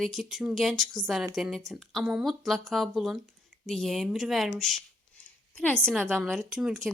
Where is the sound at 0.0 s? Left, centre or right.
Centre.